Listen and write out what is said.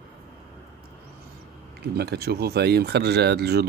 كما كتشوفوا فهي مخرجه هاد الجذور.